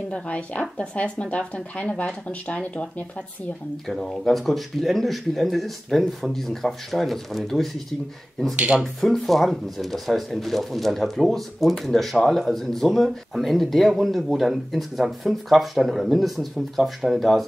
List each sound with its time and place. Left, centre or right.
0.1 s speech: left
3.8 s speech: centre
8.5 s speech: centre
9.2 s speech: centre